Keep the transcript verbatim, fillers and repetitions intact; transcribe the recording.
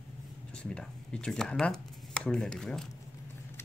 좋습니다. 이쪽에 하나, 둘 내리고요.